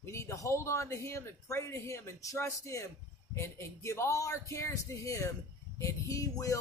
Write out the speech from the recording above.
We need to hold on to Him and pray to Him and trust Him and give all our cares to Him, and He will.